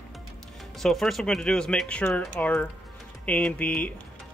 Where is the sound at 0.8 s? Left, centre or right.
Centre.